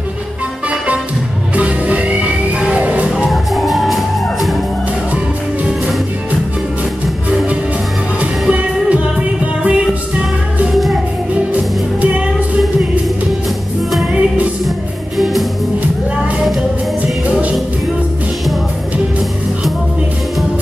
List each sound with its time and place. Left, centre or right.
1.5 s music: right
3.3 s music: centre
8.2 s music: right
15.1 s music: centre
17.3 s music: centre